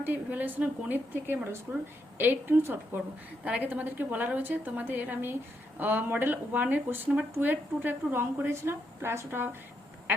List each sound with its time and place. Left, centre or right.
0.0 s a woman's voice: right
3.4 s speech: right